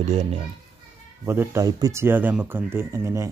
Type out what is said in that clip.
തന്നെയാണ്. അപ്പോൾ അത് ടൈപ്പ് ചെയ്യാതെ നമുക്കെന്ത് എങ്ങനെ